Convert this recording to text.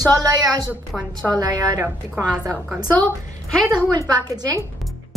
شاء الله يعجبكم، ان شاء الله يا رب يكون على ذوقكم. So هيدا هو ال packaging.